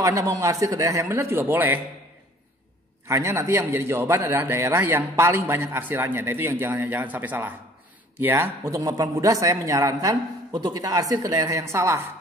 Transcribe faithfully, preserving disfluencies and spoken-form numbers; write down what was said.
Anda mau mengarsir ke daerah yang benar juga boleh. Hanya nanti yang menjadi jawaban adalah daerah yang paling banyak arsirannya. Nah, itu yang jangan jangan sampai salah. Ya, untuk mempermudah saya menyarankan untuk kita arsir ke daerah yang salah.